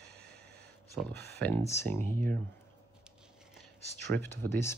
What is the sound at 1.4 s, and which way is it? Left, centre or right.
Speech, centre.